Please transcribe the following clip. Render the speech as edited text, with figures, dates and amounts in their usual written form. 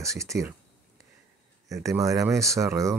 Asistir. El tema de la mesa redonda.